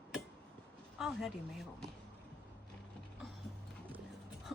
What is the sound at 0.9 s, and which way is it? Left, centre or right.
Speech, centre.